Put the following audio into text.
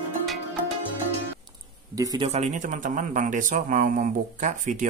Di video kali ini teman-teman, Bang Deso mau membuka video.